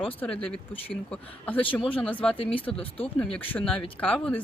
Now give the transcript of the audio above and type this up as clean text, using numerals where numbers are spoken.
Простори для відпочинку. Але чи можна назвати місто доступним, якщо навіть каву не